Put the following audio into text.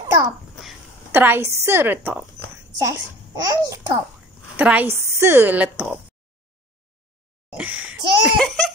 Top. Triceratops. Triceratops. Triceratops.